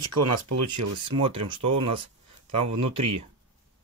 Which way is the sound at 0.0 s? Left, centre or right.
Right.